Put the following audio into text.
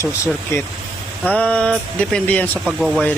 Short circuit. At depende yan sa pagwa-wiring.